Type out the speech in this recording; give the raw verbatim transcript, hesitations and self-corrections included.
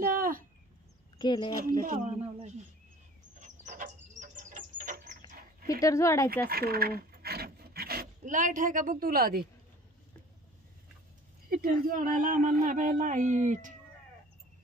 केलंय आपलं. हिटर जोडायचा असतो. लाईट आहे का बघ तुला आधी. हिटर जोडायला आम्हाला नाही बाई लाईट.